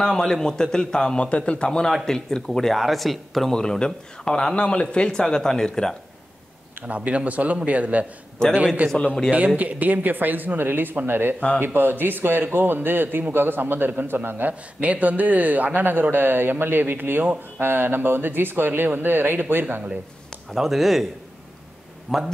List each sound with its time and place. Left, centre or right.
0.0 s a man's voice: centre
3.5 s a man's voice: centre
6.9 s speech: right
11.3 s speech: left
11.6 s speech: right
14.8 s speech: right
19.6 s speech: right
20.5 s speech: centre
22.1 s speech: centre